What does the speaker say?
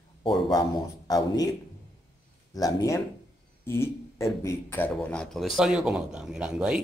Hoy vamos a unir la miel y el bicarbonato de sodio, como lo están mirando ahí.